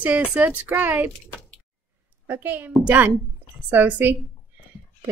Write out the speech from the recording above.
Subscribe. Okay, I'm done. So see?